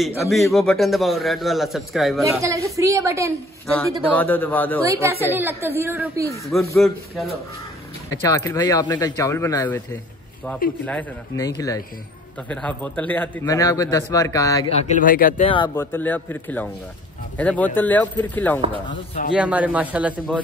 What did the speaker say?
अभी वो बटन दबाओ, रेड वाला, सब्सक्राइब वाला। रेड कलर का फ्री है बटन, जल्दी दबाओ। दबा दो, दबा दो, कोई पैसा नहीं लगता, 0 rupees. Good good, चलो। अच्छा आकिल भाई, आपने कल चावल बनाए हुए थे? तो आपको खिलाए थे ना? नहीं खिलाए थे। तो फिर आप बोतल ले आती। मैंने आपको 10 बार कहा है, आकिल भाई कहते हैं आप बोतल ले आओ फिर खिलाऊंगा, कहते बोतल ले आओ फिर खिलाऊंगा। ये हमारे माशाल्लाह से बहुत।